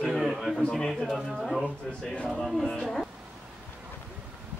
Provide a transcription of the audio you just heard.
Misschien heeft hij dat in zijn hoofd, Selena dan.